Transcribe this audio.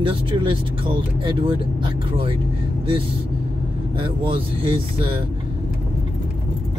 Industrialist called Edward Akroyd. This was his